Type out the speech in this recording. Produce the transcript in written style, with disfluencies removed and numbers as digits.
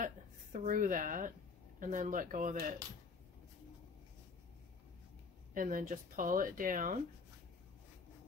Through that, and then let go of it. And then just pull it down.